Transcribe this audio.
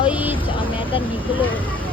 आम्ही आता निघलो.